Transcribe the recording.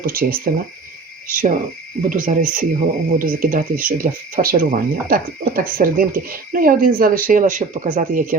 Почистила, що буду зараз його у воду закидати, що для фарширування. Отак з серединки. Ну, я один залишила, щоб показати, як я.